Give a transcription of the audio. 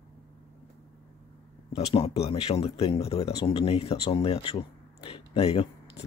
That's not a blemish on the thing, by the way, that's underneath, that's on the actual... There you go.